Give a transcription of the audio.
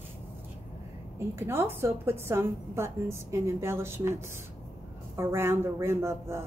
And you can also put some buttons and embellishments around the rim of the